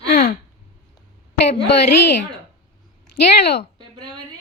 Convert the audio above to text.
ಹಾಂ, ಫೆಬ್ರವರಿ. ಹೇಳು. ಫೆಬ್ರವರಿ.